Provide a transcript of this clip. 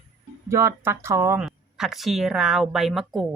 ยอดฟักทอง ผักชีลาว ใบมะกรูด